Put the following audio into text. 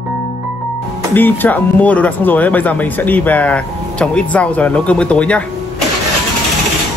Đi chợ mua đồ đạc xong rồi ấy, bây giờ mình sẽ đi về trồng ít rau rồi nấu cơm bữa tối nhá.